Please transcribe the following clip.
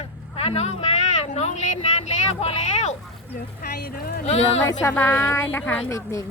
พาน้องมา น้องเล่นนานแล้วพอแล้ว เดี๋ยวใครเด้อ เดี๋ยวไม่สบายนะคะ เด็กๆ